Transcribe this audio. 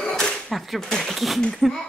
After breaking.